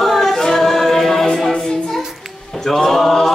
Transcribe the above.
Trời. Cho.